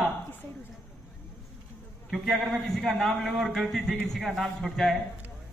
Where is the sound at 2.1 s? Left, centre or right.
Centre.